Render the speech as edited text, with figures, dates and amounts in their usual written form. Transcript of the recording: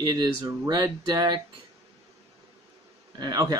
It is a red deck. Okay,